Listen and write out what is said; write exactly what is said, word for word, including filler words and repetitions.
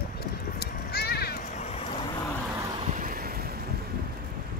Begins with I.